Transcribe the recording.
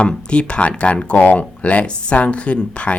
ำที่ผ่านการกรองและสร้างขึ้นภาย